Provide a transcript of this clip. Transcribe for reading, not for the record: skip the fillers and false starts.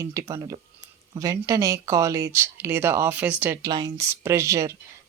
ఇంటి పనులు. వెంటనే కాలేజ్ లేదా office deadlines, pressure.